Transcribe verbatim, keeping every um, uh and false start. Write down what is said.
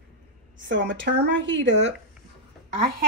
So I'm gonna turn my heat up. I